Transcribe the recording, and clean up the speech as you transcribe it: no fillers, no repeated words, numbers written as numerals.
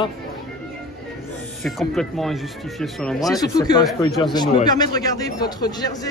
C'est complètement injustifié selon moi. C'est surtout que pas un jersey Noël. je me permets de regarder votre jersey.